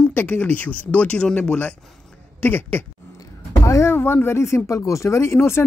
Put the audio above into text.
Technical issues, दो चीज़ उन्होंने बोला है, ठीक है। I have one very simple question, very innocent.